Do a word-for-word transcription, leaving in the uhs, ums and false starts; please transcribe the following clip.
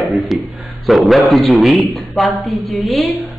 Repeat. So what did you eat? What did you eat?